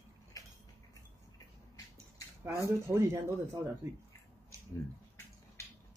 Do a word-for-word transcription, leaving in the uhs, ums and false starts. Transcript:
反正就头几天都得遭点罪。嗯。